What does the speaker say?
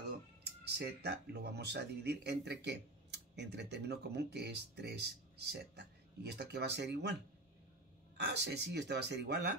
Z lo vamos a dividir entre ¿qué? Entre el término común, que es 3z. ¿Y esto qué va a ser igual? Ah, sencillo, esto va a ser igual a